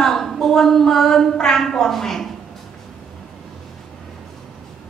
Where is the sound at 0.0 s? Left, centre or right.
Centre.